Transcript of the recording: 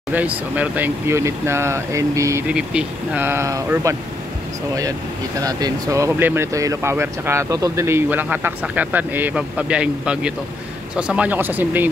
Guys, so meron tayong unit na NB350 na urban. So ayan, kita natin. So problema nito, yellow power tsaka total delay, walang hatak sa akyatan, eh pabiyaheng Baguio to. So samahan niyo ako sa simpleng